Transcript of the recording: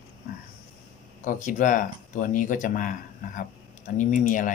ก็คิดว่าตัวนี้ก็จะมานะครับ ตอนนี้ไม่มีอะไร